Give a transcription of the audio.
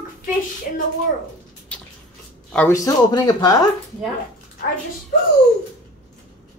Fish in the world. Are we still opening a pack? Yeah. I just.